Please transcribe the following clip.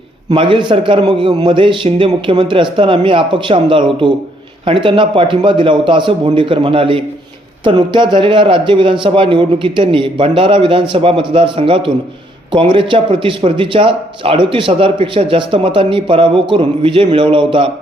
मागील सरकारमध्ये शिंदे मुख्यमंत्री असताना मी अपक्ष आमदार होतो आणि त्यांना पाठिंबा दिला होता, असं भोंडेकर म्हणाले. तर नुकत्याच झालेल्या राज्य विधानसभा निवडणुकीत त्यांनी भंडारा विधानसभा मतदारसंघातून काँग्रेसच्या प्रतिस्पर्धीच्या 38,000पेक्षा जास्त मतांनी पराभव करून विजय मिळवला होता.